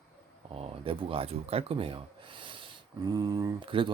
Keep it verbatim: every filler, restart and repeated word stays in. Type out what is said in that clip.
어, 내부가 아주 깔끔해요. 음, 그래도.